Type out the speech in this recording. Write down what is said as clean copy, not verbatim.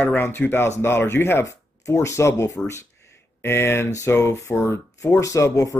Around $2,000. You have four subwoofers. And so for four subwoofers,